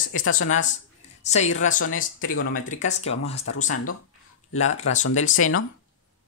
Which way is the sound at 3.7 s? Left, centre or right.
Left.